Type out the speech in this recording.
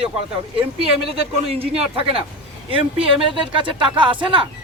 করাতে হবে। এমপি এমএলএদের কোনো ইঞ্জিনিয়ার থাকে না, এমপি এমএলএদের কাছে টাকা আসে না।